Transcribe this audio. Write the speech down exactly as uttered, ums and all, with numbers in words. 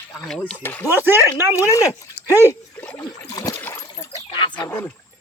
কাম হইছে। ধরছে না মনে না হেই। কাঁচার দেন।